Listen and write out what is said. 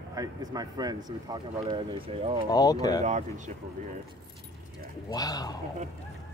It's my friends, so we're talking about it, and they say, "Oh, you want a dog and ship over here." Yeah. Wow.